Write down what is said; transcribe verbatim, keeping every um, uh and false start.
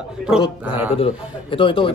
Perut. Nah, itu dulu. Itu itu.